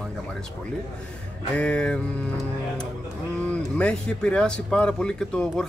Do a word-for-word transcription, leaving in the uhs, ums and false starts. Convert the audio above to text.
Μάγκα μου αρέσει πολύ. Ε, με έχει επηρεάσει πάρα πολύ και το.